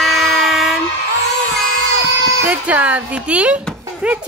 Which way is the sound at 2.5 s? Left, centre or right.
Right.